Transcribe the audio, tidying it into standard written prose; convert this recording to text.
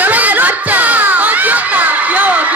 여러분 맞죠? 아, 귀엽다. 귀여워.